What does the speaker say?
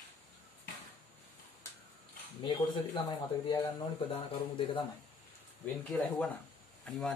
මේ කොටසදී ළමයි මතක තියාගන්න ඕනි ප්‍රධාන කරුණු දෙක තමයි. When කියලා ඇහුවනම් අනිවාර්යයෙන්.